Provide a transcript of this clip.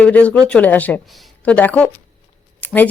Baby ড্রেসগুলো চলে আসে। তো দেখো এই।